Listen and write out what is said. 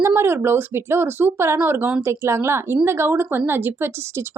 இந்த மாதிரி ஒரு ப்ளவுஸ் பிட்டில் ஒரு சூப்பரான ஒரு கவுன் தைக்கலாங்களா? இந்த கவுனுக்கு வந்து நான் ஜிப் வச்சு ஸ்டிச்.